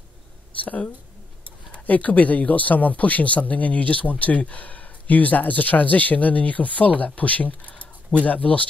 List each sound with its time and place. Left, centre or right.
1.9 s speech: left